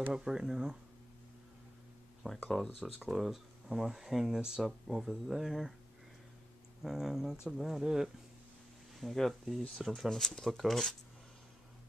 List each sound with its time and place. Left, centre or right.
0.1 s speech: centre
2.2 s speech: centre
2.8 s speech: centre
6.8 s speech: centre
9.0 s speech: centre